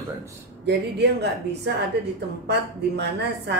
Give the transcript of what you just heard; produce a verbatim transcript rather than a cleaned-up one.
Jadi dia nggak bisa ada di tempat di mana.